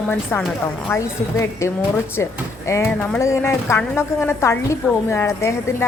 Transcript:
Moments ആണ് കേട്ടോ. Ice വെട്ടി മുറിച്ച് നമ്മളിങ്ങനെ കണ്ണൊക്കെ ഇങ്ങനെ തള്ളിപ്പോകും അദ്ദേഹത്തിന്റെ.